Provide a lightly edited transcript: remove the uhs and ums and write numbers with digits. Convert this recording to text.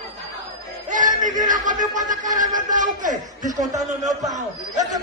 Ele me vira comigo quando a cara vai dar o quê? Descontar no meu pau. Eu.